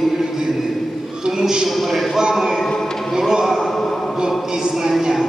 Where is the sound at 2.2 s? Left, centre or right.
Centre.